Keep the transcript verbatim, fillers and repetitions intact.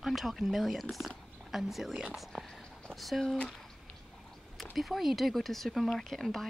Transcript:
I'm talking millions and zillions. So before you do go to the supermarket and buy